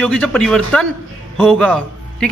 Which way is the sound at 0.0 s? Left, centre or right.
Centre.